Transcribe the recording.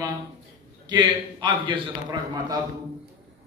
Και άδειαζε τα πράγματά του.